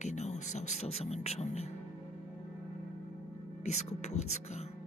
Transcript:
Zginął, został zamęczony. Biskup Płocka.